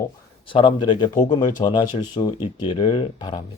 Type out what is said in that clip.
사람들에게 복음을 전하실 수 있기를 바랍니다.